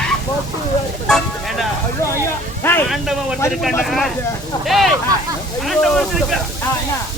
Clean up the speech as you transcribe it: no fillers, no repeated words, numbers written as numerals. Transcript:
ஏண்டா? ஐயோ ஐயா. ஆண்டவன் ஒருத்தன் இருக்கான்டா. டேய், ஆண்டவன் ஒருத்தன் இருக்கான்.